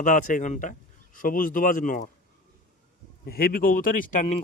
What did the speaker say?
আছে এখানটা, সবুজ দোবাজ নর, হেভি কবুতর, স্ট্যান্ডিং।